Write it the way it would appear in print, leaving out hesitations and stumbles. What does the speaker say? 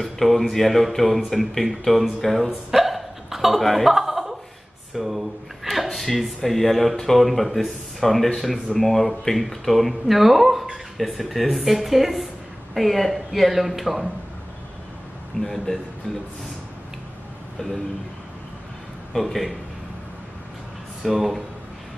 Tones, yellow tones and pink tones, girls. Oh, guys. So she's a yellow tone, but this foundation is a more pink tone. No. Yes, it is. It is a yellow tone. No, it doesn't. It looks a little... Okay. So